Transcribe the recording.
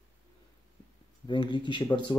Węgliki się bardzo